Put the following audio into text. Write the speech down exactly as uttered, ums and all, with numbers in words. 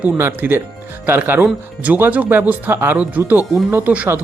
পুণ্যার্থীদের। তার কারণ, যোগাযোগ ব্যবস্থা আরও দ্রুত উন্নত সাধন।